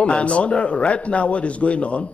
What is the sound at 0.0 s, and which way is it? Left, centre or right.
Speech, left.